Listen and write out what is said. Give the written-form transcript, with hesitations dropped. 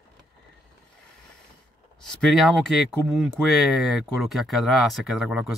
Speriamo che comunque quello che accadrà, se accadrà qualcosa